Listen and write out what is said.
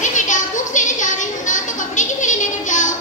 अरे बेटा, बुक्स लेने जा रही हूँ ना, तो कपड़े की थैली लेकर जाओ।